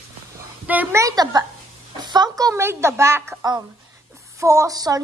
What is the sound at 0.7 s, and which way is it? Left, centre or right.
A woman's voice, centre.